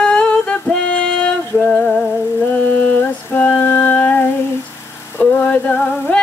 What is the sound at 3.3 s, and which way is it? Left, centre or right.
Music, left.